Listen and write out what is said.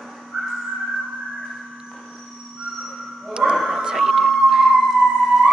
That's how you do it.